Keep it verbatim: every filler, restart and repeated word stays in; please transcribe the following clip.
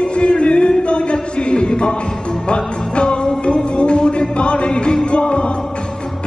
戀多一次吧，恨透苦苦的把你牽掛。